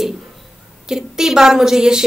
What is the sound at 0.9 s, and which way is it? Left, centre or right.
A woman's voice, centre.